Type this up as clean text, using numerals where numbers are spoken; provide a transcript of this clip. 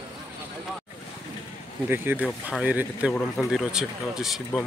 ଦେଖିଦିଅ ଭାଇରେ, କେତେ ବଡ଼ ମନ୍ଦିର ଅଛି। ଏଟା ହେଉଛି ଶିବ।